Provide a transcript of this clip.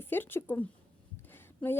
Ефірчику. Ну,